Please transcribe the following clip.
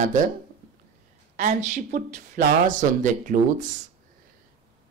Another, and she put flowers on their clothes.